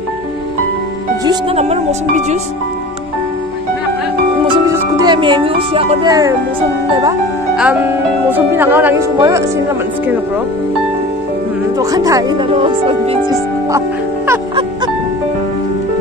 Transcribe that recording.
Juice na namar mosambi juice. Mosambi juice-kode menu siakode mosambi ba. Mosambi nanga nangi somoio sina man·sken bro. Dokan tari naro mosambi juice.